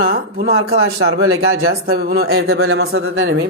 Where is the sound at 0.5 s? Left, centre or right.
Right.